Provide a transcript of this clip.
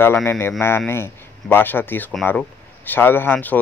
నిర్ణయాన్ని బాద్షా తీసుకున్నారు. షాజహాన్.